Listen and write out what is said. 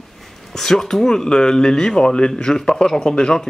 Surtout les livres, parfois je rencontre des gens qui